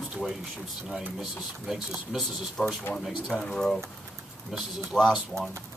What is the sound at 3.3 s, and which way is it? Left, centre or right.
Speech, centre.